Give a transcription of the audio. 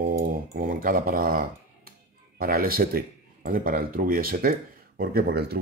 Como mancada para el ST, ¿vale? Para el Truggy ST. ¿Por qué? Porque el Truggy